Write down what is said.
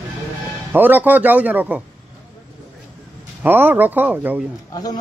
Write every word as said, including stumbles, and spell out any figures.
ହଉ ରଖ, ଯାଉଛେଁ, ରଖ। ହଁ, ରଖ, ଯାଉଛେଁ।